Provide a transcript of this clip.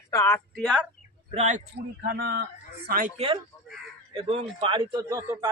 একটা আটটিয়ার প্রায় 20খানা সাইকেল এবং বাড়িতে যতটা।